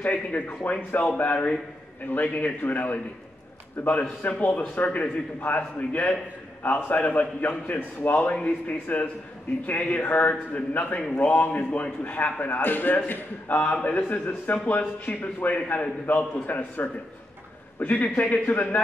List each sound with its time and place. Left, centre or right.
0.0 s a man's voice: left